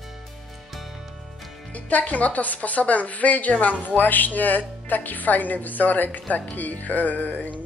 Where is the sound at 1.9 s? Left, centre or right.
Left.